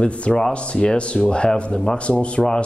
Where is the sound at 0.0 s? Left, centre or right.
Left.